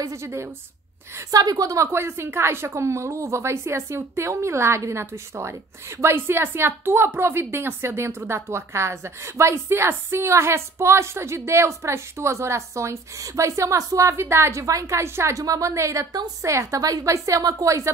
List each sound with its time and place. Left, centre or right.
0.0 s a woman's voice: right
1.3 s a woman's voice: right